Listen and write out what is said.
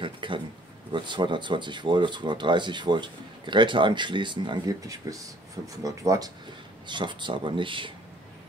Kann über 220 Volt oder 230 Volt Geräte anschließen, angeblich bis 500 Watt. Das schafft es aber nicht.